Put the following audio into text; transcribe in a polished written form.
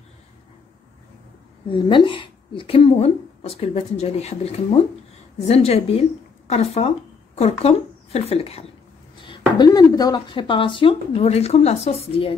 الملح، الكمون parce que الباذنجان يحب الكمون، زنجبيل، قرفه، كركم، فلفل كحل. قبل ما نبداو la préparation نوري لكم la sauce ديالي.